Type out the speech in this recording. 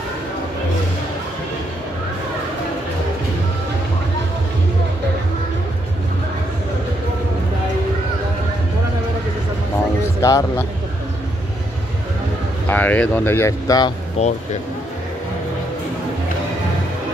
Vamos a buscarla. A ver dónde ella está, porque.